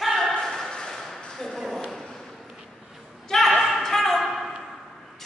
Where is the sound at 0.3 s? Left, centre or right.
Centre.